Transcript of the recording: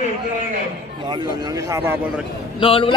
Laal yoon yaa ngi xaabaabal rek. Non.